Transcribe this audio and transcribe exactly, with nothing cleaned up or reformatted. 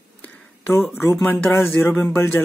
तो रूप मंत्रा zero pimple jail.